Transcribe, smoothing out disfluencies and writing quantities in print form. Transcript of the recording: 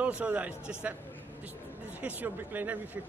Also that it's just that this history of Brick Lane, every 50